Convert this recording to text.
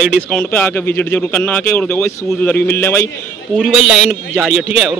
Discount पे आके visit जरूर करना आके। और देखो भाई शूज़ उधर भी मिल रहे हैं भाई, पूरी भाई लाइन जा रही है, ठीक है। और।